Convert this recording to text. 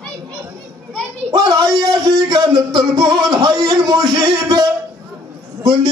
والعياشي كان نطلبوا الحي المجيب. قل.